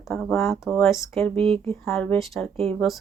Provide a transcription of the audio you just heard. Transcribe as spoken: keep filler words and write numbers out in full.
থাকবা। তো আজকের বিগ হারভেস্ট আর কি এই বছর।